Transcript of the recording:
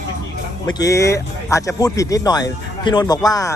เมื่อกี้อาจจะพูดผิดนิดหน่อย พี่นนท์บอกว่า